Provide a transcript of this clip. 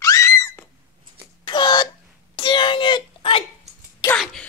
God dang it! I God.